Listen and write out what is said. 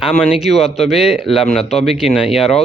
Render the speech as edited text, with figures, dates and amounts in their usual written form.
আমানি কি ওয়াতবে লামনা, তবে কিনা, ইয়া।